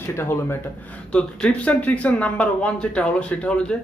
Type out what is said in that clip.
সেটা হলো ম্যাটার। তো টিপস অ্যান্ড ট্রিক্সের নাম্বার 1 যেটা হলো সেটা হলো যে